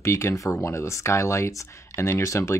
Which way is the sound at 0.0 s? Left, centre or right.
Left.